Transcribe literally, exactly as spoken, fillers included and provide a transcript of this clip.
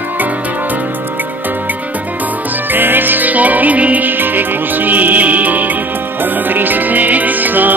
Spesso finisce così, con tristezza.